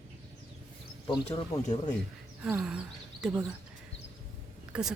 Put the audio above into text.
Puncture puncture बरं का हे. हां, ते बघा कसं.